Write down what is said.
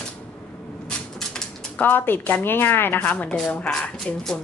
ก็ติดกันง่าย ๆนะคะ เหมือนเดิมค่ะ ดึงฝุ่น